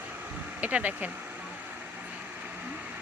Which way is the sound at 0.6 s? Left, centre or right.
Centre.